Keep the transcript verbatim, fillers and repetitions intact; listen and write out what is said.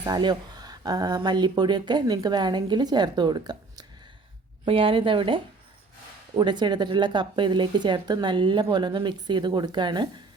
മസാലയോ മല്ലിപ്പൊടിയൊക്കെ നിങ്ങൾക്ക് വേണമെങ്കിൽ ചേർത്ത് കൊടുക്കാം. അപ്പോൾ ഞാനിതവിടെ ഉടച്ചെടുത്തിട്ടുള്ള കപ്പ ഇതിലേക്ക് ചേർത്ത് നല്ല പോലെ ഒന്ന് മിക്സ് ചെയ്ത് കൊടുക്കുകയാണ്.